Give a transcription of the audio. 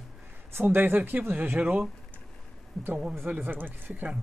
São 10 arquivos, já gerou. Então vamos visualizar como é que ficaram.